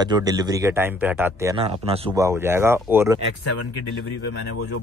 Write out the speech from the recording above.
जो डिलीवरी के टाइम पे हटाते हैं ना, अपना सुबह हो जाएगा। और X7 की डिलीवरी पे मैंने वो जो